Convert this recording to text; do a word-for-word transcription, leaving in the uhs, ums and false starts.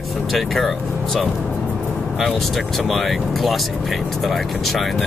And take care of. So I will stick to my glossy paint that I can shine the